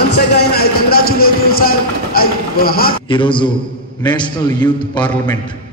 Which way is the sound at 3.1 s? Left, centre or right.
Centre.